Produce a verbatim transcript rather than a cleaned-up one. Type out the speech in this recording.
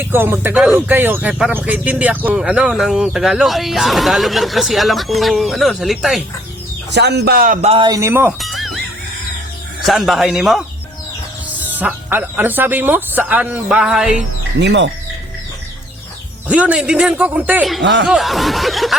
Ko magtagalog kayo kay para makaintindi ako ng ano ng Tagalog. Kasi Tagalog lang kasi alam kong ano salita eh. Saan ba bahay nimo? Saan bahay nimo? Sa ano, ano sabi mo? Saan bahay? Nimo. Ayun, naintindihan ko kunti. Ah. Go.